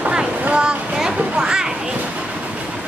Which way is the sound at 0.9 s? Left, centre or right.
Right.